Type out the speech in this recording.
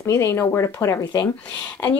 Me, they know where to put everything. And you